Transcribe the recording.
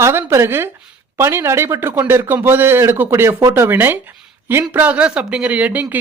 அதன் பிறகு பணி நடைபெற்று கொண்டிருக்கும் போது எடுக்கக்கூடிய போட்டோவினை இன் ப்ராக்ரஸ் அப்படிங்கிற ஹெட்டிங்க்கு